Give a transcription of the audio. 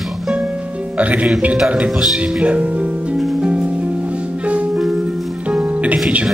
Arrivi il più tardi possibile. È difficile.